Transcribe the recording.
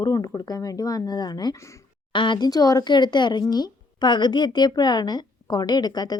കൊണ്ട് കൊടുക്കാൻ വേണ്ടി വന്നതാണ്. ആദ്യം ചോറൊക്കെ എടുത്ത് ഇറങ്ങി പകുതി എത്തിയപ്പോഴാണ് കുട എടുക്കാത്ത.